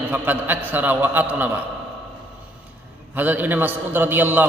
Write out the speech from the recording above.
ফাকাদ আকসারা ওয়া আতনাবা। হযরত ইবনে মাসউদ রাদিয়াল্লাহু